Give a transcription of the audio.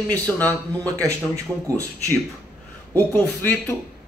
Mencionar numa questão de concurso, tipo, o conflito